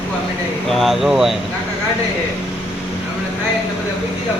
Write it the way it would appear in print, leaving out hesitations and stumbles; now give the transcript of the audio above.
હા, જો અહીંયા. કાકા કાઢે છે. હમણાં થાય એટલે બધા પૂછી જાવ.